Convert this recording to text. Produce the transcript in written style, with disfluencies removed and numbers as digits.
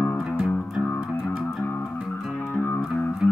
(no speech)